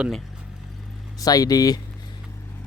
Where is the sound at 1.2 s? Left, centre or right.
Left.